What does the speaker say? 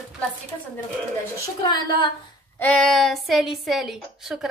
البلاستيكات نديرو في الثلاجة. شكرا على سالي سالي، شكرا.